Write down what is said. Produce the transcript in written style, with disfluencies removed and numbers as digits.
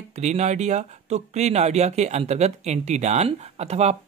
क्रीनॉइडिया, तो क्रीनॉइडिया के अंतर्गत एंटीडान अथवा